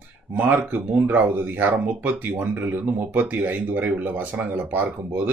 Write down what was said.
Mark 3வது அதிகாரம் 31-லிருந்து 35 வரை உள்ள வசனங்களை பார்க்கும்போது.